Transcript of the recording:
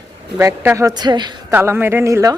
ব্যাগটা হচ্ছে তালা মেরে নিল।